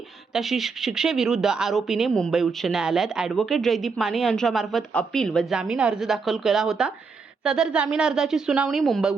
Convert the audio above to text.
त्या शिक्षेविरुद्ध आरोपीने मुंबई उच्च न्यायालयात ॲडव्होकेट जयदीप माने यांच्यामार्फत अपील व जामीन अर्ज दाखल केला होता. सदर जामीन अर्जाची सुनावणी मुंबई.